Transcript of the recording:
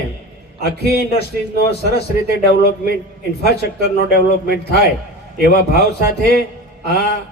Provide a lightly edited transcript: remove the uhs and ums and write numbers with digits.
આખી ઇન્ડસ્ટ્રીઝનો સરસ રીતે ડેવલપમેન્ટ, ઇન્ફ્રાસ્ટ્રક્ચરનો ડેવલપમેન્ટ થાય એવા ભાવ સાથે આ.